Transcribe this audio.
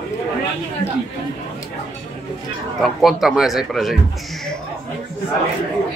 Então conta mais aí pra gente.